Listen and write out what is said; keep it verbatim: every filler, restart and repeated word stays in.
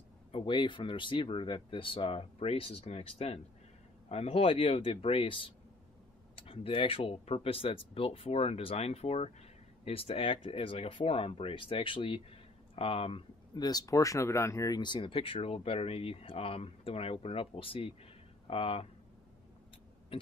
Away from the receiver that this uh, brace is gonna extend. And the whole idea of the brace, the actual purpose that's built for and designed for, is to act as like a forearm brace. To actually, um, this portion of it on here, you can see in the picture a little better maybe um, than when I open it up, we'll see. Uh,